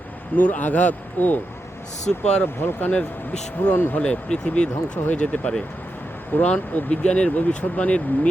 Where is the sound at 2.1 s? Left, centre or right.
Centre.